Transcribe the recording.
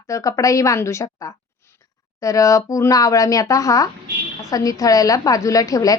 कपडाही बांधू शकता. तर पूर्ण आवळा मी आता हा असा निथळायला बाजूला ठेवला आहे.